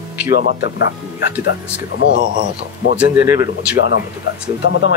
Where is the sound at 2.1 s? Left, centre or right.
Right.